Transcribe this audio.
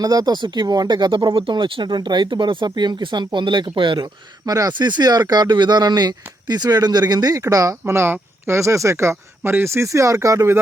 అన్నదాత సుఖీభవ అంటే గత ప్రభుత్వంలో వచ్చినటువంటి రైతు భరోసా, పిఎం కిసాన్ పొందలేకపోయారు. మరి ఆ సిసిఆర్ కార్డు విధానాన్ని తీసివేయడం జరిగింది ఇక్కడ మన వ్యవసాయ శాఖ. మరి సిసిఆర్ కార్డు విధానం.